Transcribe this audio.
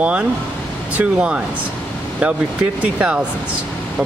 1, 2 lines. That'll be 50 thousandths.